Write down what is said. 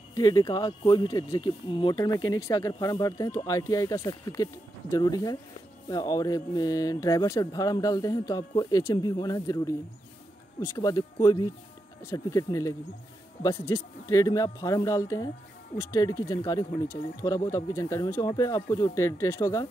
Trade का कोई भी ट्रेड, जैसे कि मोटर मैकेनिक से अगर फार्म भरते हैं तो ITI का सर्टिफिकेट ज़रूरी है, और ड्राइवर से फार्म डालते हैं तो आपको HMV होना ज़रूरी है। उसके बाद कोई भी सर्टिफिकेट नहीं लगेगी, बस जिस ट्रेड में आप फार्म डालते हैं उस ट्रेड की जानकारी होनी चाहिए, थोड़ा बहुत आपकी जानकारी होनी चाहिए। वहाँ पे आपको जो ट्रेड टेस्ट होगा।